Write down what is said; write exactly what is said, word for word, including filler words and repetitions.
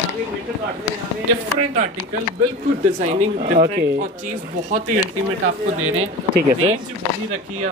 Different article, बिल्कुल designing different okay और चीज बहुत ही अल्टीमेट आपको दे रहे हैं। ठीक है सर। रेंज वही रखी है।